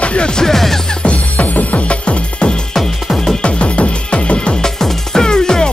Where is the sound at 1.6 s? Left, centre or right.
Left.